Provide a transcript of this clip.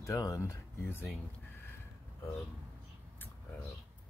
Done using